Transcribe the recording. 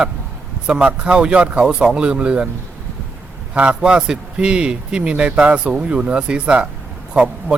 สมัครเข้ายอดเขาสองลืมเลือน หากว่าศิษย์พี่ที่มีนัยน์ตาสูงอยู่เหนือศีรษะขอบม